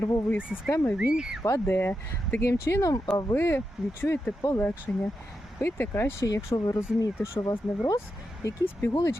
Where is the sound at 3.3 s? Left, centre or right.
Left.